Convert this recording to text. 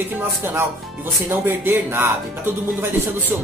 Aqui no nosso canal e você não perder nada. E pra todo mundo vai deixando o seu